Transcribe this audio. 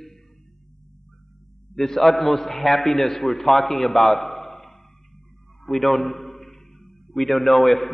This utmost happiness we're talking about, we don't know if